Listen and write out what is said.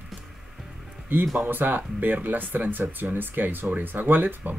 Y vamos a ver las transacciones que hay sobre esa wallet.